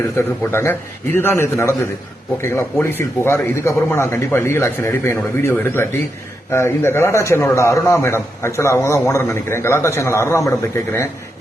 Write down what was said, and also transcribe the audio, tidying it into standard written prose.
எடுத்து போட்டாங்க. இதுதான் நேற்று நடந்தது. ஓகேங்களா? போலீஸில் புகார். இதுக்கப்புறமா நான் கண்டிப்பா லீகல் ஆக்ஷன் எடுப்பேன் என்னோட வீடியோ எடுக்கலாட்டி. இந்த கலாட்டா சேனலோட அருணா மேடம், ஆக்சுவலா அவங்க தான் ஓனர் நினைக்கிறேன். கலாட்டா சேனல் அருணா மேடம் கேட்கிறேன்.